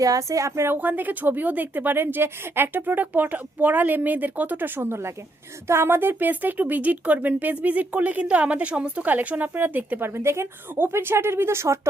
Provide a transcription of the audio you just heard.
আছে, আপনারা ওখান থেকে ছবিও দেখতে পারেন যে একটা প্রোডাক্ট পরালে মেয়েদের কতটা সুন্দর লাগে। তো আমাদের পেজটা একটু ভিজিট করবেন, পেজ ভিজিট করলে কিন্তু আমাদের সমস্ত কালেকশন আপনারা দেখতে পারবেন। দেখেন ওপেন শার্টের ভিতর শর্ট।